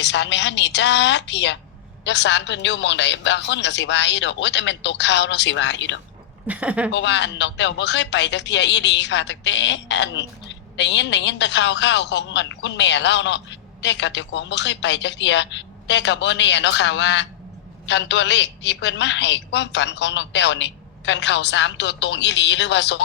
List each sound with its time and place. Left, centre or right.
0.0 s speech: left
6.5 s a woman's voice: centre
6.9 s speech: left